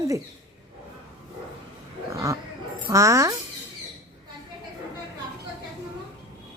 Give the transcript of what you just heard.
ఆ?